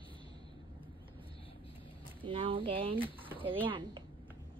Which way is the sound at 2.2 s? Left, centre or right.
Right.